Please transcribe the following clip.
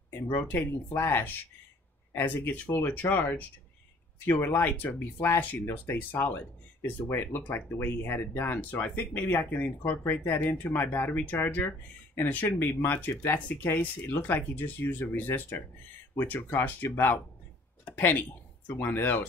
And rotating flash, as it gets fuller charged, fewer lights will be flashing. They'll stay solid, is the way it looked like the way he had it done. So I think maybe I can incorporate that into my battery charger, and it shouldn't be much. If that's the case, it looked like he just used a resistor, which will cost you about a penny for one of those.